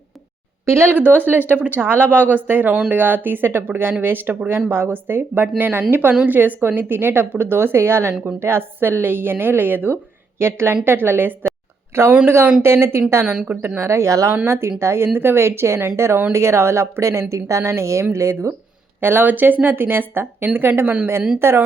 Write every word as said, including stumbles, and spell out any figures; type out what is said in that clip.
పిల్లలకి దోశలు వేసేటప్పుడు చాలా బాగా వస్తాయి రౌండ్గా, తీసేటప్పుడు కానీ వేసేటప్పుడు కానీ బాగా వస్తాయి. బట్ నేను అన్ని పనులు చేసుకొని తినేటప్పుడు దోశ వేయాలనుకుంటే అస్సలు వేయనే లేదు. ఎట్లా అంటే అట్లా లేస్తారు. రౌండ్గా ఉంటేనే తింటాను అనుకుంటున్నారా? ఎలా ఉన్నా తింటా. ఎందుకు వెయిట్ చేయనంటే రౌండ్గా రావాలి అప్పుడే నేను తింటానని ఏం లేదు. ఎలా వచ్చేసినా తినేస్తా. ఎందుకంటే మనం ఎంత రౌండ్.